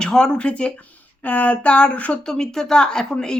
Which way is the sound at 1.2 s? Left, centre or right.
Left.